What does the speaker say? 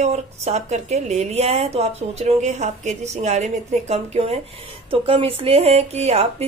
और साफ करके ले लिया है। तो आप सोच रहे होंगे हाफ केजी सिंघाड़े में इतने कम क्यों है, तो कम इसलिए है कि आप भी